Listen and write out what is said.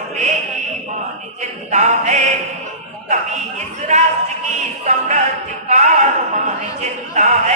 में ईमान जिंदा है, कभी इस राष्ट्र की समृद्धि का अरमान जिंदा है।